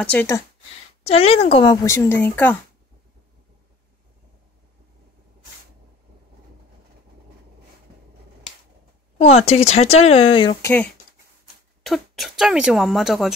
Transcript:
일단 잘리는 것만 보시면 되니까. 와, 되게 잘 잘려요, 이렇게. 초점이 지금 안 맞아가지고.